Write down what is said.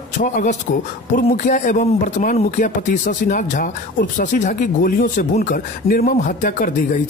6 अगस्त को पूर्व मुखिया एवं वर्तमान मुखिया पति शशिनाथ झा उर्फ शशि झा की गोलियों से भूनकर निर्मम हत्या कर दी गई।